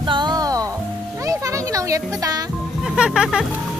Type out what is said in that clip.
너. 아이, 사랑이 너무 예쁘다.